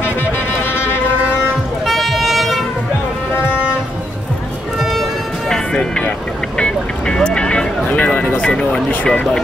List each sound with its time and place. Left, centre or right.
1.9 s vehicle: centre
5.8 s music: left
6.6 s vehicle: centre
8.0 s a sound: left
8.8 s speech: left